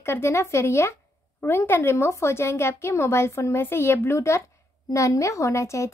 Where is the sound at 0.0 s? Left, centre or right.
Left.